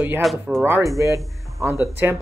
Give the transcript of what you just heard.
You have the Ferrari red on the temp.